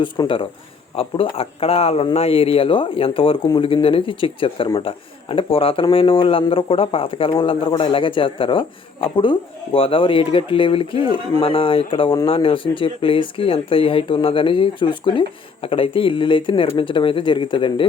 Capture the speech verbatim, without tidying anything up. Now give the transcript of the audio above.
చూసుకుంటారు. అప్పుడు అక్కడ వాళ్ళు ఉన్న ఏరియాలో ఎంతవరకు మునిగింది అనేది చెక్ చేస్తారన్నమాట. అంటే పురాతనమైన వాళ్ళందరూ కూడా, పాతకాలం వాళ్ళందరూ కూడా ఇలాగే చేస్తారు. అప్పుడు గోదావరి ఏటిగట్టు లెవెల్కి మన ఇక్కడ ఉన్న నివసించే ప్లేస్కి ఎంత హైట్ ఉన్నదనేది చూసుకుని అక్కడైతే ఇల్లులు అయితే నిర్మించడం అయితే జరుగుతుందండి.